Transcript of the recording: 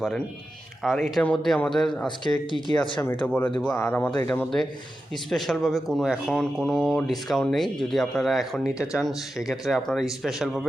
পারেন। আর এটার মধ্যে আমাদের আজকে কি কি আছে আমি এটা বলে দিব। আর আমাদের এটার মধ্যে স্পেশালভাবে এখন কোনো ডিসকাউন্ট নেই। যদি আপনারা এখন নিতে চান সেক্ষেত্রে আপনারা স্পেশালভাবে।